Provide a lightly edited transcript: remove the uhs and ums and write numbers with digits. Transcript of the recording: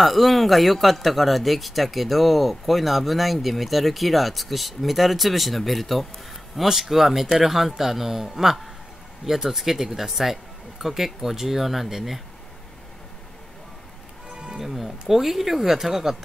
運が良かったからできたけど、こういうの危ないんでメタルキラーつくし、メタル潰しのベルト、もしくはメタルハンターの、まあ、やつをつけてください。これ結構重要なんでね。でも、攻撃力が高かった。